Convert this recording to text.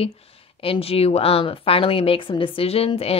And you finally make some decisions.